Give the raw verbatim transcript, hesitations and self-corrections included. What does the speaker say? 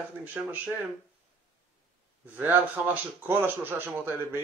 עם שם השם וההלחמה של כל השלושה שמות האלה.